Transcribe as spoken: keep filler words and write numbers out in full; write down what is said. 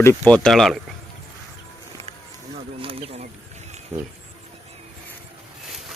പോത്താളാണ്. ഉം.